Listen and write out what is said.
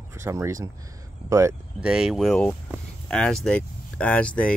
for some reason, but they will, as they